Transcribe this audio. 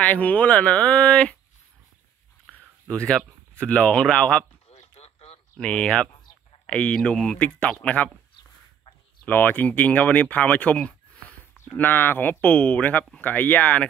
ายหูละหน่อย ดูสิครับ สุดหล่อของเราครับ นี่ครับ ไอ้หนุ่ม TikTok นะครับ หล่อจริง ๆ ครับวันนี้พามาชม นาของปู่นะครับกับไอ้ย่านะ